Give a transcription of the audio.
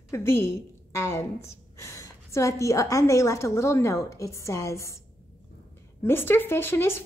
The end. So at the end, they left a little note. It says, Mr. Fish and his